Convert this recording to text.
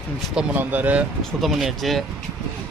சுத்தம் பண்ண வந்தார், சுத்தம் பண்ணியாச்சு.